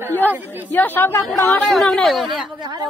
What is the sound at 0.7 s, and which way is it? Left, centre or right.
Speech, left.